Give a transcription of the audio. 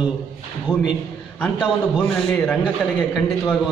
ಭೂಮಿ. ಅಂಥ ಒಂದು ಭೂಮಿನಲ್ಲಿ ರಂಗಕಲೆಗೆ ಖಂಡಿತವಾಗಿ.